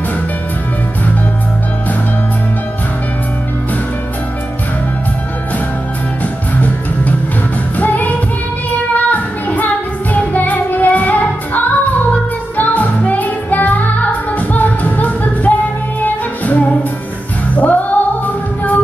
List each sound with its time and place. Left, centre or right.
6.5 s music: left
8.9 s child singing: left
10.1 s music: left